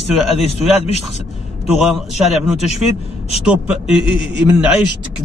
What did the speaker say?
ad as-tuyad mic texsed. Tuɣa cariɛ Bnu Tacfin, stop imenneɛ-ic, tekked